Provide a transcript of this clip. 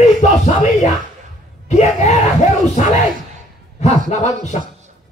Cristo sabía quién era Jerusalén. Alabanza.